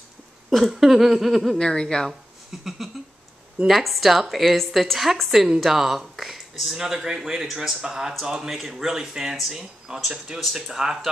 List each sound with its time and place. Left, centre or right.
0.5 s a woman's voice: centre
1.6 s a woman's voice: centre
2.5 s a woman's voice: centre